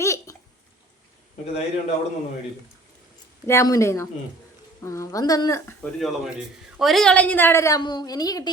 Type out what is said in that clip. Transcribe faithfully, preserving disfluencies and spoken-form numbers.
നിനക്ക് ധൈര്യം ഉണ്ട്, അവിടെ നിന്ന് മേടിക്കും. രാമുവിന്റെ കയ്യിന്നോ? ആ, അവൻ തന്ന്. ഒരു ചോളം മേടി. ഒരു ചുളഞ്ഞിതാടെ രാമു, എനിക്ക് കിട്ടി.